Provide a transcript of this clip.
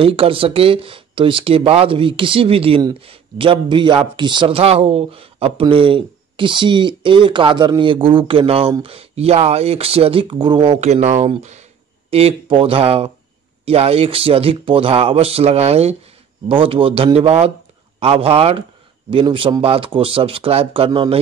नहीं कर सके तो इसके बाद भी किसी भी दिन जब भी आपकी श्रद्धा हो, अपने किसी एक आदरणीय गुरु के नाम या एक से अधिक गुरुओं के नाम एक पौधा या एक से अधिक पौधा अवश्य लगाएं। बहुत बहुत धन्यवाद, आभार। वेणु संवाद को सब्सक्राइब करना नहीं।